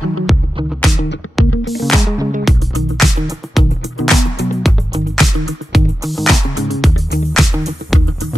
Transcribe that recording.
(no speech)